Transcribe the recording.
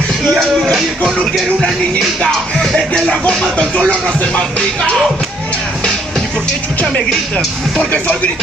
Y en mi callejón no quiero una niñita. Es que la goma tan solo no se mastica. ¿Y por qué chucha me gritas? Porque soy gritón.